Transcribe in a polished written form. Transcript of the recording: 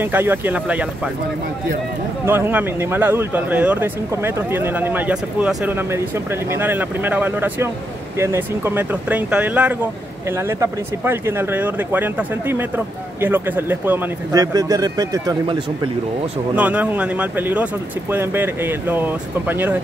Cayó aquí en la playa Las Palmas. Un animal tierno, ¿no? No, es un animal adulto, alrededor de 5 metros tiene el animal. Ya se pudo hacer una medición preliminar en la primera valoración. Tiene 5 metros 30 de largo. En la aleta principal tiene alrededor de 40 centímetros y es lo que les puedo manifestar. De repente estos animales son peligrosos, ¿o no? No, no es un animal peligroso. Si pueden ver, los compañeros